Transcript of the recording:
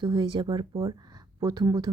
হয়ে যাবার পর প্রথম প্রথম।